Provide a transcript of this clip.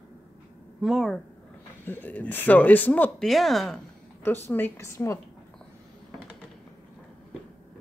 More. So You sure? Smooth, yeah. To make smooth.